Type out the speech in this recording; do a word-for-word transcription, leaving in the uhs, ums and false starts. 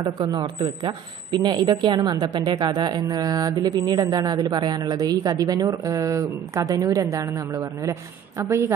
അതൊക്കെ ഒന്ന് ഓർത്ത് വെക്കുക. പിന്നെ ഇതൊക്കെയാണ് മന്ദപ്പന്റെ കഥ എന്ന്. അതിൽ പിന്നീട് എന്താണ് അതിൽ പറയാനുള്ളത്? ഈ കതിവനൂർ കഥനൂർ എന്താണെന്ന് നമ്മൾ പറഞ്ഞു അല്ലേ? അപ്പോൾ ഈ.